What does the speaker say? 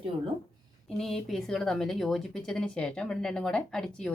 പറ്റുള്ളൂ. ഇനി ഈ പീസുകൾ തമ്മിൽ യോജിപ്പിച്ചതിന് ശേഷം ഇവിടെ രണ്ടും കൂടെ അടിച്ച്.